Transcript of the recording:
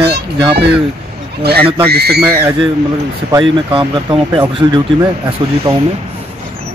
यहाँ पे अनंतनाग डिस्ट्रिक्ट में एज ए मतलब सिपाही में काम करता हूँ, वहाँ पे ऑपरेशनल ड्यूटी में SOG का हूँ मैं।